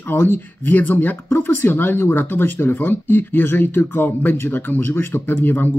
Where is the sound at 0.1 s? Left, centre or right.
Left.